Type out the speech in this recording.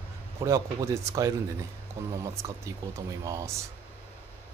これはここで使えるんでね、このまま使っていこうと思います。